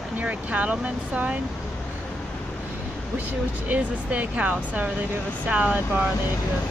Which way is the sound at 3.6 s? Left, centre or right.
Centre.